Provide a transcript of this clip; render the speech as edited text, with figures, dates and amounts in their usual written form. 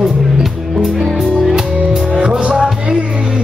'Cause I need.